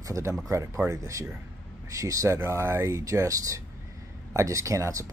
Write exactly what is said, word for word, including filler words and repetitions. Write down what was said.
For the Democratic Party this year. She said, I just, I just cannot support.